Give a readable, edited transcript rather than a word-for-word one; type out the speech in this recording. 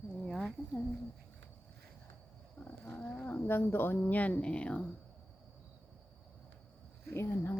Ayan. Hanggang doon yan eh. Oh. Ayan.